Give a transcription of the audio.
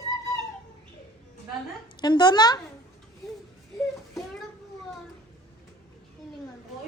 എന്തോന്നാ?